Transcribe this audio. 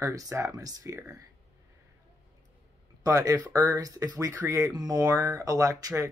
Earth's atmosphere. But if we create more electric